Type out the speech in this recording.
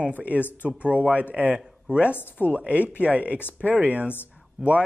is to provide a RESTful API experience.